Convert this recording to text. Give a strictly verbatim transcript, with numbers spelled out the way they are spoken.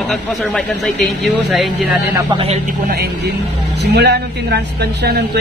Shoutout po Sir Mike Kansay, thank you sa engine natin. Napaka-healthy po ng engine. Simula nung tinransplant siya ng